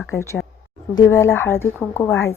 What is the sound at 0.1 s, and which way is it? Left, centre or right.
A woman's voice, centre.